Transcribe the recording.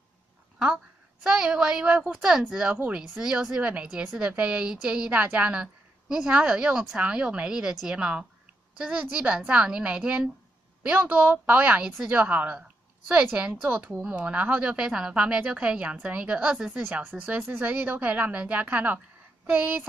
好，身为一位正职的护理师，又是一位美睫师的飞叶一，建议大家呢，你想要有又长又美丽的睫毛，就是基本上你每天不用多保养一次就好了。睡前做涂抹，然后就非常的方便，就可以养成一个24小时随时随地都可以让人家看到非常。